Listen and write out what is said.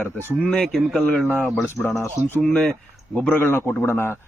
ಇರುತ್ತೆ. ಸುಮ್ಮನೆ ಕೆಮಿಕಲ್ಗಳನ್ನ ಬಳಸ್ಬಿಡೋಣ, ಸುಮ್ಮನೆ ಗೊಬ್ಬರಗಳನ್ನ ಕೊಟ್ಬಿಡೋಣ.